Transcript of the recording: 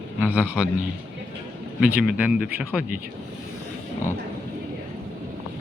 Na zachodniej. Będziemy tędy przechodzić. O.